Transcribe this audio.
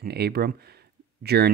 And Abram journeyed.